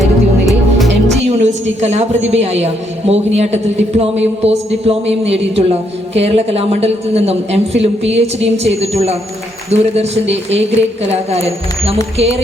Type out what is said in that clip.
2001 MG university കലാപ്രതിഭയായ മോഹിനിയാട്ടത്തിൽ ഡിപ്ലോമയും post ഡിപ്ലോമയും നേടിയിട്ടുള്ള, കേരള കലാമണ്ഡലത്തിൽ നിന്നും MPhilലും PhDയും ചെയ്തിട്ടുള്ള ദൂരദർശന്റെ A grade കലാകാരൻ, നമുക്കേറെ.